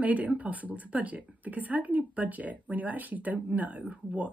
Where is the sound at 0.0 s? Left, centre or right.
Right.